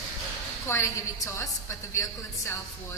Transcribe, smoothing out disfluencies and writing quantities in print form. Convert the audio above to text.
Quite a heavy task, but the vehicle itself was.